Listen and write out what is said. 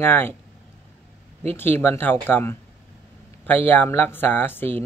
ง่าย วิธีบรรเทากรรม พยายามรักษาศีล